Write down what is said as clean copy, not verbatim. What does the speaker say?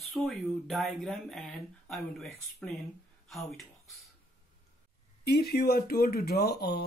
Show you diagram and I want to explain how it works. If you are told to draw a